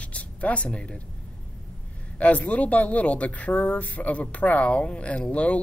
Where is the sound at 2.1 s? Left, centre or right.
Left.